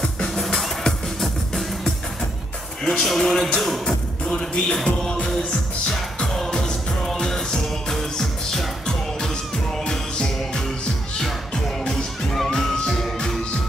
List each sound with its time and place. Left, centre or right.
2.8 s speech: centre
4.8 s music: centre